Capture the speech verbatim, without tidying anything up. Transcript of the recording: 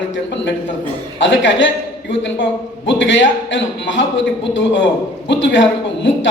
ಏನಪ್ಪ ನಡೀತಾ ಇರ್ತದೆ. ಅದಕ್ಕಾಗಿ ಇವತ್ತೇನಪ್ಪ ಬುದ್ಧಗಯ ಏನು ಮಹಾಬೋಧಿ ಬುದ್ಧ ಬುದ್ಧ ವಿಹಾರ ಮುಕ್ತ.